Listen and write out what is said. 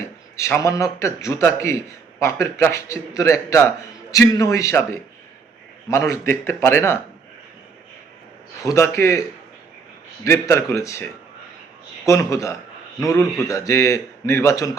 সামান্য একটা জুতা কি পাপের প্রায়শ্চিত্তের একটা চিহ্ন হিসাবে মানুষ দেখতে পারে না? হুদাকে গ্রেপ্তার করেছে। কোন হুদা? নুরুল হুদা, যে নির্বাচন।